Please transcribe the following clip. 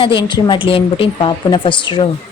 ಅದು ಎಂಟ್ರಿ ಮಾಡಲಿ ಅಂದ್ಬಿಟ್ಟು ಇನ್ನು ಪಾಪುನ ಫಸ್ಟು.